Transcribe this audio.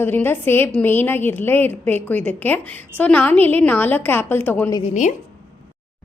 ಅದರಿಂದ ಸೇಬ್ ಮೇಯ್ನಾಗಿ ಇರಲೇ ಇರಬೇಕು ಇದಕ್ಕೆ. ಸೊ ನಾನಿಲ್ಲಿ 4 ಆ್ಯಪಲ್ ತೊಗೊಂಡಿದ್ದೀನಿ.